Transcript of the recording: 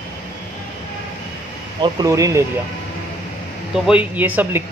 और क्लोरीन ले लिया। तो वही ये सब